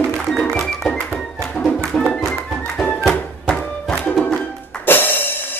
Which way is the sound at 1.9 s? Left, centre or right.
Centre.